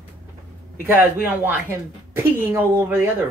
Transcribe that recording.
Because we don't want him peeing all over the other